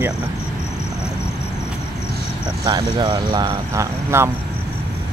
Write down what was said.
Nghiệm đây. Hiện tại bây giờ là tháng 5.